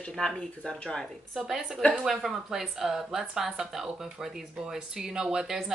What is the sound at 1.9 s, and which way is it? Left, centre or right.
Speech, centre.